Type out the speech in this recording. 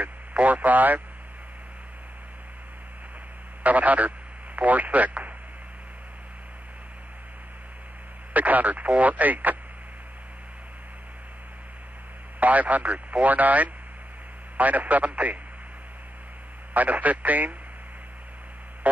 4 5, 700, 4 6, 600, 4 8, 500, 4 9, minus 17, minus 15.